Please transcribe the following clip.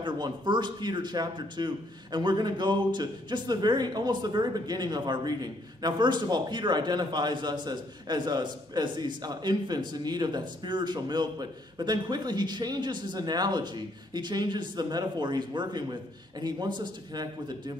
1, 1 Peter chapter 2, and we're going to go to just almost the very beginning of our reading. Now, first of all, Peter identifies us as these infants in need of that spiritual milk, but then quickly he changes his analogy. He changes the metaphor he's working with, and he wants us to connect with a